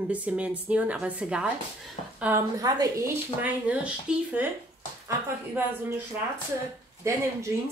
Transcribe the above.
Ein bisschen mehr ins Neon, aber ist egal. Habe ich meine Stiefel einfach über so eine schwarze Denim Jeans.